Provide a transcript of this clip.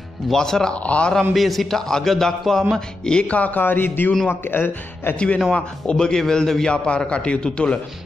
වසර ආරම්භයේ සිට අග දක්වාම ඒකාකාරී දියුණුවක් ඇති වෙනවා ඔබගේ වෙළඳ ව්‍යාපාර කටයුතු තුළ.